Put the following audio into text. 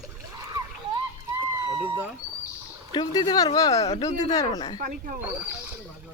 ডুব দিতে পারবো? ডুব দিতে পারবো না। পানি খাবো।